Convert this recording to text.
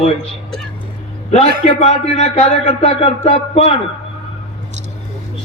હોય છે. રાજકીય પાર્ટીના કાર્યકર્તા કરતા પણ.